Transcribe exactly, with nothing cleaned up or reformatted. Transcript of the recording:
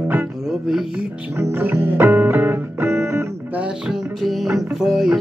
All over you tonight. Mm, buy something for your.